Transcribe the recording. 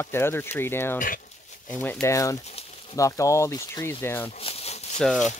Knocked that other tree down and went down, knocked all these trees down. So.